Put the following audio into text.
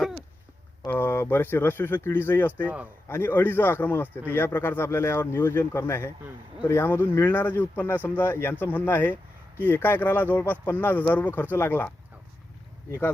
बरेचसे रसशोषक किडीचंही असते आणि अळीचं आक्रमण असते. तर या प्रकारचं आपल्याला यावर नियोजन करणं आहे. तर यामधून मिळणारं जे उत्पन्न आहे, समजा यांचं म्हणणं आहे की एका एकराला जवळपास 50,000 रुपये खर्च लागला एका.